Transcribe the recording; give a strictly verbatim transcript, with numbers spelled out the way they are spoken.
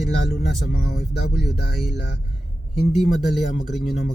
Lalo na sa mga O F W dahil uh, hindi madali ang mag-renew ng